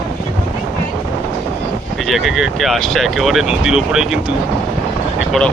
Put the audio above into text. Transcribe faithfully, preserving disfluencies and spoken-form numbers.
এই যে একে একে একে আসছে, একেবারে নদীর ওপরেই কিন্তু এ করা।